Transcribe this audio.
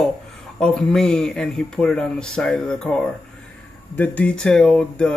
Of me, and he put it on the side of the car. The detail, the